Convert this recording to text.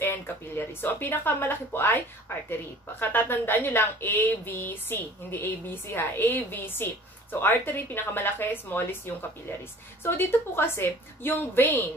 And capillaries. So, ang pinakamalaki po ay artery. Katatandaan nyo lang, AVC. Hindi ABC ha, AVC. So, artery, pinakamalaki, smallest yung capillaries. So, dito po kasi, yung vein.